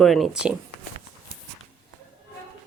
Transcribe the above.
করে নিচ্ছি।